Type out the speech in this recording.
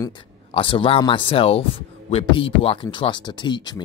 I surround myself with people I can trust to teach me.